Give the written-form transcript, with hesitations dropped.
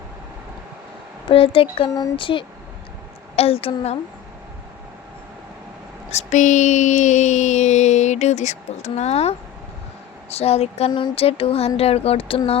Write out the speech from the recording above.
ఇప్పుడైతే ఇక్కడ నుంచి వెళ్తున్నాం, స్పీడ్ తీసుకెళ్తున్నా. సరే, ఇక్కడ నుంచే 200 కొడుతున్నాం.